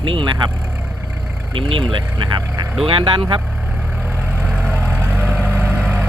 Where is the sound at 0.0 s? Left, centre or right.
Right.